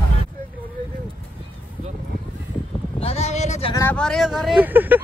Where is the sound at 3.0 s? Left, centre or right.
Left.